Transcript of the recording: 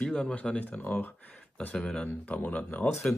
Ziel dann wahrscheinlich dann auch. Das werden wir dann in ein paar Monaten herausfinden.